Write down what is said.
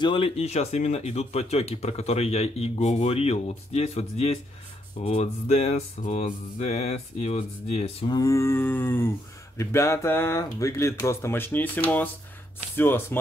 Сделали, и сейчас именно идут потеки, про которые я и говорил. Вот здесь, вот здесь, вот здесь, вот здесь и вот здесь. У-у-у. Ребята, выглядит просто мощнейшимос. Все, смотрите.